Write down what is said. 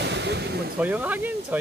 여기 뭐 조용하긴.